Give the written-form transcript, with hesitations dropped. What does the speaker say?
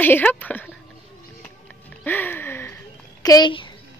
Hirap. Okay.